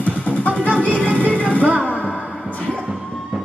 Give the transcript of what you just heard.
엉덩이를 들어봐.